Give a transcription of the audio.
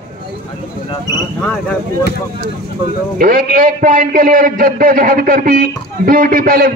एक एक पॉइंट के लिए जद्दोजहद करती ब्यूटी पैलेस।